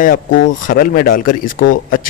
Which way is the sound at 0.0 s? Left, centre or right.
Left.